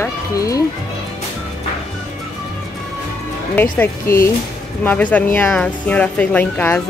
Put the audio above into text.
Aqui. Esta aqui, uma vez a minha senhora fez lá em casa.